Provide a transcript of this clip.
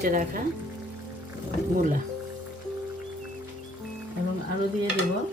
রাখা মূলা এবং আরও দিয়ে দেব।